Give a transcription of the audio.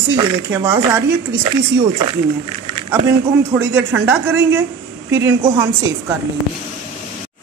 ये देखिए आवाज़ आ रही है, क्रिस्पी सी हो चुकी हैं। अब इनको हम थोड़ी देर ठंडा करेंगे, फिर इनको हम सेव कर लेंगे।